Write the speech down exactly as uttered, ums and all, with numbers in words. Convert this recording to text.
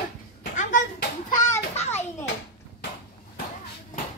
Uncle ফালাই নেই।